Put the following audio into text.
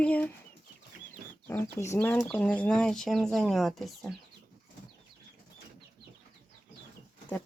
А Кузьменко не знає, чим зайнятися.